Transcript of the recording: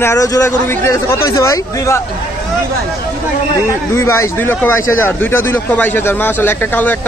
আরো জোড়া গরু বিক্রি হয়েছে। কত হয়েছে ভাই? 2.22, 2,22,000। দুইটা 2,22,000। মাশাআল্লাহ, একটা কালো একটা।